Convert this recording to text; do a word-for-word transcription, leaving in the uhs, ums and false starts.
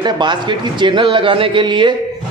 Basket की channel लगाने के लिए।